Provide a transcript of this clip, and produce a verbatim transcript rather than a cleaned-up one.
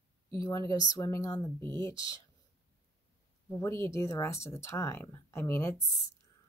You wanna go swimming on the beach? Well, what do you do the rest of the time? I mean, it's...